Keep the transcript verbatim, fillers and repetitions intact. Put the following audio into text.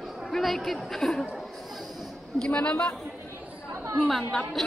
We like it. Gimana, Mbak? Mantap.